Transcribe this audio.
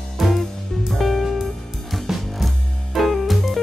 (no speech)